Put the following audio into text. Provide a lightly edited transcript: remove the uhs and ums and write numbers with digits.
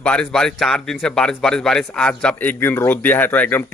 बारिश बारिश, 4 दिन से बारिश बारिश बारिश, आज जब एक दिन रोद दिया है तो एकदम।